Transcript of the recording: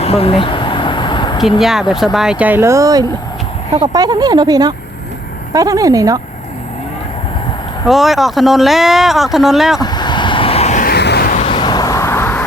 เบิ่งนี่ กินหญ้าแบบสบายใจเลย เขาก็ไปทางนี้เนาะพี่เนาะ ไปทางนี้นี่เนาะ โอ้ยออกถนนแล้วออกถนนแล้ว